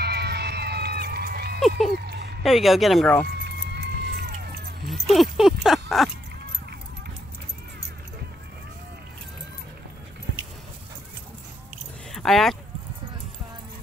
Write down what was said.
There you go. Get him, girl. I